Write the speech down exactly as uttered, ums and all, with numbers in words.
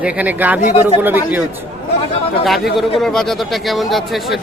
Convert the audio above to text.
যেখানে গাভী গরুগুলো বিক্রি হচ্ছে, তো গাভী গরুগুলোর বাজার দরটা কেমন যাচ্ছে সে।